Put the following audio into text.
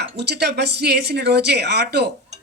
ఉచిత బస్సు వేసిన రోజే ఆటో.